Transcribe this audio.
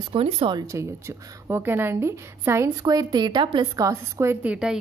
చేసుకొని సాల్వ్ చేయొచ్చు. ఓకేనా అండి? Sine square theta plus cos square theta.